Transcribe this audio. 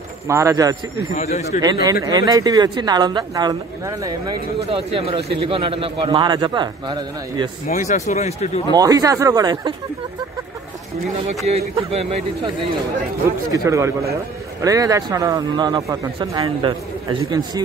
Maharaja ଅଛି, NIT ବି ଅଛି, ନାଳନ୍ଦା, ନାଳନ୍ଦା। ନା ନା, MIT ବି ଗୋଟେ ଅଛି ଆମର, ସିଲିକନ ଆଡ ନା କୁଆଡେ। ମହାରାଜା ପା। ମହାରାଜା ନା? ୟେସ୍। ମହିଷାସୁର ଇନଷ୍ଟିଟ୍ୟୁଟ। ମହିଷାସୁର କୁଆଡ଼େ? ଶୁଣି ନବ କିଏ ଏଇଠି ଥିବ MIT ଛୁଆ, ଦେଇଦବ। Oops, କିଛି ଗୋଟେ ଗଳି ପଡ଼ିଲା। But anyway, that's not none of our concern. And as you can see,